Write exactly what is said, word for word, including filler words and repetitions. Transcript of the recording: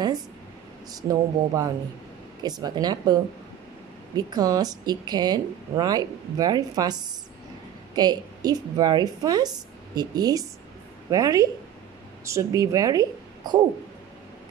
Snow mobile ni. Okay, sebab kenapa? Because it can ride very fast. Okay, if very fast, it is very, should be very cool.